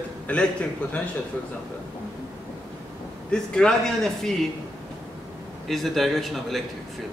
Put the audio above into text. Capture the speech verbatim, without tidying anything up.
Electric potential, for example. This gradient of E is the direction of electric field.